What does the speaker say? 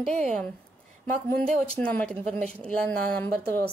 అంటే మాకు ముందే వచ్చిందన్నమాట ఇన్ఫర్మేషన్, ఇలా నా నంబర్తో.